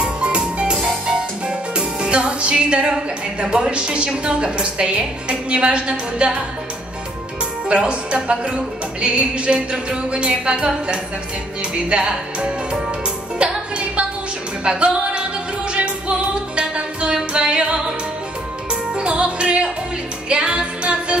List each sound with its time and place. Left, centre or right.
0.0 s music: right
1.8 s speech: right
7.6 s speech: right
11.7 s speech: right
14.6 s music: right
18.9 s music: right